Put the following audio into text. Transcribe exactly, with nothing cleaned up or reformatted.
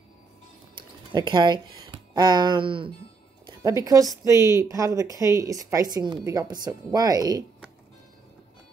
Okay, um, but because the part of the key is facing the opposite way,